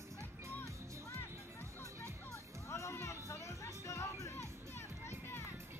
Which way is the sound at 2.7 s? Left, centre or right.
Left.